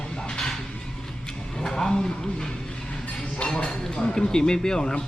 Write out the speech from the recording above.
กิมจิไม่เปรี้ยวนะครับ